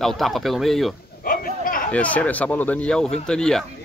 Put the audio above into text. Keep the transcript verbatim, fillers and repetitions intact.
Dá o tapa pelo meio. Recebe essa bola o Daniel Ventania.